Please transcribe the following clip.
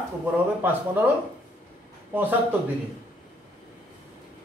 উপরে হবে 5 15 75 দিনে।